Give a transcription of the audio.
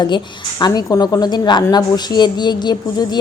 লাগে। আমি কোনো কোনো দিন রান্না বসিয়ে দিয়ে গিয়ে পুজো দিয়ে।